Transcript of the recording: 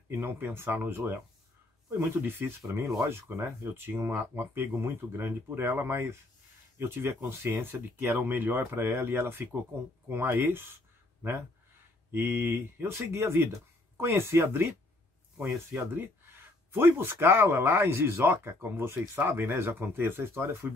E não pensar no Joel. Foi muito difícil para mim, lógico, né? Eu tinha um apego muito grande por ela, mas eu tive a consciência de que era o melhor para ela e ela ficou com a ex, né? E eu segui a vida. Conheci a Dri, fui buscá-la lá em Jijoca, como vocês sabem, né? Já contei essa história, fui